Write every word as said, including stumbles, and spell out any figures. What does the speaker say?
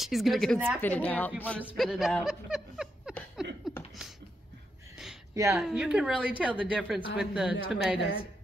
There's a She's gonna go spit it out. napkin here if you want to spit it out. Yeah, you can really tell the difference with the tomatoes.